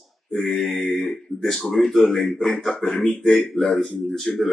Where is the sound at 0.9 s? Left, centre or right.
Centre.